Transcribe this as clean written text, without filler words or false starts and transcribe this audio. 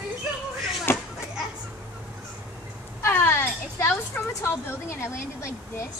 If that was from a tall building and I landed like this.